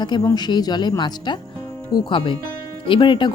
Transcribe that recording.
থাকে এবং সেই জলে মাছটা কুক হবে। এবার এটা।